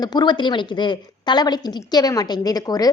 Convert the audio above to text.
இந்த புருவத்திலையும் வலிக்குது, தலைவலி நிற்கவே மாட்டேங்குது. இதுக்கு ஒரு